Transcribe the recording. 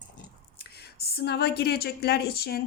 Sınava girecekler için.